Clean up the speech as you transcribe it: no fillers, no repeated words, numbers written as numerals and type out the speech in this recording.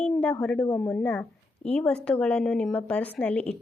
ಮನೆಯಿಂದ ಹೊರಡುವ ಮುನ್ನ ಈ ವಸ್ತುಗಳನ್ನು ನಿಮ್ಮ ಪರ್ಸ್ನಲ್ಲಿ.